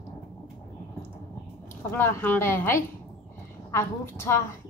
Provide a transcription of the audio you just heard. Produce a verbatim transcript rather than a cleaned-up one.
Hablaha waxaan leeyahay, caruurta.